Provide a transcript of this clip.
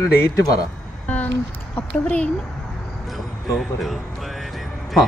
Date പറ. October 7. October 7. ആ.